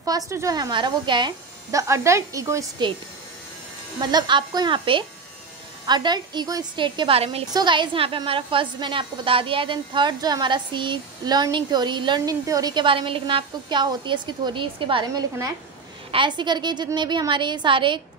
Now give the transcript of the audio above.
First जो है हमारा वो क्या है, the adult ego state. मतलब आपको यहाँ पे adult ego state के बारे में। सो गाइज यहाँ पे हमारा फर्स्ट मैंने आपको बता दिया है। Then third जो है हमारा सी learning theory. Learning theory के बारे में लिखना है आपको, क्या होती है इसकी थ्योरी, इसके बारे में लिखना है। ऐसे करके जितने भी हमारे ये सारे।